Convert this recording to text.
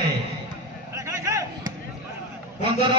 15।